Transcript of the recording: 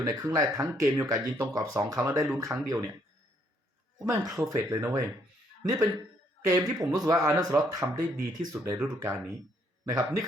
ในครึ่งแรกทั้งเกมมีโอกาสยิงตรงกรอบ2ครั้งแล้วได้ลุ้นครั้งเดียวเนี่ย แม่ง perfect เลยนะเว้ย นี่เป็นเกมที่ผมรู้สึกว่าอาร์เนอ สล็อตทำได้ดีที่สุดในฤดูกาลนี้นะครับนี่